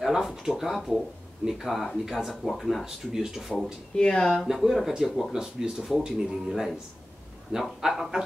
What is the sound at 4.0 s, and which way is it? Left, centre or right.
Speech, centre.